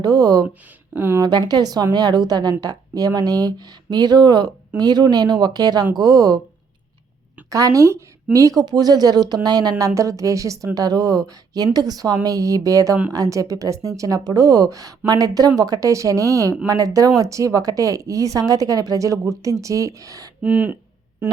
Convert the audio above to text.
వెంకటేశ్వర స్వామిని అడుగుతాడంట. ఏమని? మీరు నేను ఒకే రంగు, కానీ మీకు పూజలు జరుగుతున్నాయి, నన్ను అందరూ ద్వేషిస్తుంటారు, ఎందుకు స్వామి ఈ భేదం అని చెప్పి ప్రశ్నించినప్పుడు, మనిద్దరం ఒకటే శని, మనిద్దరం వచ్చి ఒకటే, ఈ సంగతి కానీ ప్రజలు గుర్తించి.